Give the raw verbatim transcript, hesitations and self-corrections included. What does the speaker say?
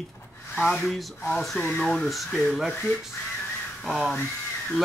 Hobbies, also known as Scalextrics. Um,